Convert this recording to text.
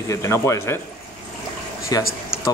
No puede ser. Si hasta